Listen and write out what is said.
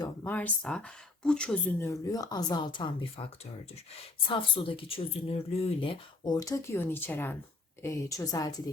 Varsa bu çözünürlüğü azaltan bir faktördür. Saf sudaki çözünürlüğüyle ortak iyon içeren çözeltideki